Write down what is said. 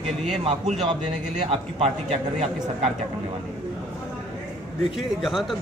के लिए माकूल जवाब देने के लिए आपकी पार्टी क्या कर रही है, आपकी सरकार क्या करने वाली है? देखिए, जहां तक।